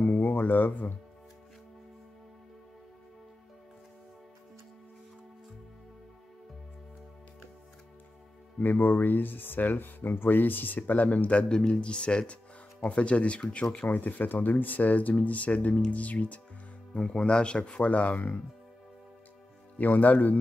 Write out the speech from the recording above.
Amour, love. Memories, self. Donc vous voyez ici, c'est pas la même date, 2017. En fait, il y a des sculptures qui ont été faites en 2016, 2017, 2018. Donc on a à chaque fois la... Et on a le